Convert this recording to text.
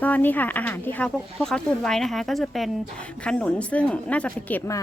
ก็นี่ค่ะอาหารที่เขาพวกเขาตุนไว้นะคะ ก็จะเป็นขนุนซึ่งน่าจะไปเก็บมา